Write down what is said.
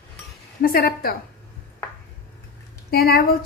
Masarap to. Then I will